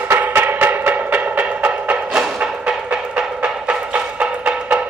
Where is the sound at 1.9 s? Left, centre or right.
Centre.